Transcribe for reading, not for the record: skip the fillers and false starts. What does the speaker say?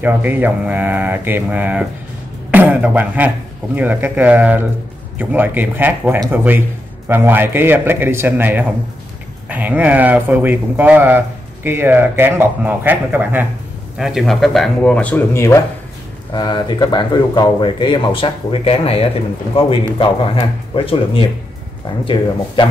Cho cái dòng kèm đầu bằng ha, cũng như là các chủng loại kèm khác của hãng Fervi. Và ngoài cái Black Edition này, hãng Fervi cũng có cái cán bọc màu khác nữa các bạn ha. Trường hợp các bạn mua mà số lượng nhiều á, thì các bạn có yêu cầu về cái màu sắc của cái cán này á, thì mình cũng có quyền yêu cầu các bạn ha, với số lượng nhiều, khoảng trừ 100.